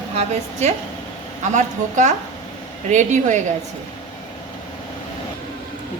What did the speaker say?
ভাব এসছে, আমার ধোকা রেডি হয়ে গেছে।